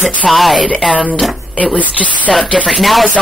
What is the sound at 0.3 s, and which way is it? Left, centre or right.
Speech, centre.